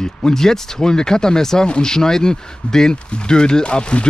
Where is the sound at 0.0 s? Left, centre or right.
Centre.